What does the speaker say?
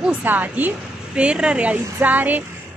Usati per realizzare